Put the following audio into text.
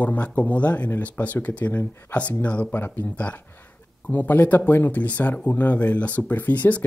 Forma cómoda en el espacio que tienen asignado para pintar. Como paleta pueden utilizar una de las superficies que